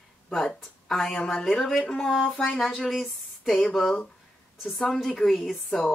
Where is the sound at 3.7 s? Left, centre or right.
Centre.